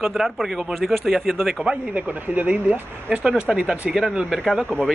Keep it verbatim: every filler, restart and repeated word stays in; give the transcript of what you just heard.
Encontrar porque, como os digo, estoy haciendo de cobaya y de conejillo de indias. Esto no está ni tan siquiera en el mercado, como veis.